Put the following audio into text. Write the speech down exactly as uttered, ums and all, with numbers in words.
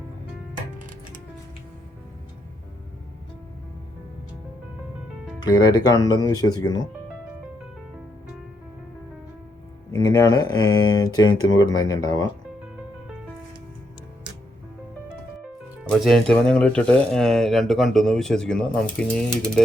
ക്ലിയറായിട്ട് കാണുന്നുണ്ടെന്ന് വിശ്വസിക്കുന്നു. ഇങ്ങനെയാണ് ചെയിൻ തുമ്പ് കിടന്നു കഴിഞ്ഞുണ്ടാവുക. അപ്പോൾ ചെയിൻ തുമ്പ് നിങ്ങൾ ഇട്ടിട്ട് രണ്ട് കണ്ടെന്ന് വിശ്വസിക്കുന്നു. നമുക്കിനി ഇതിന്റെ.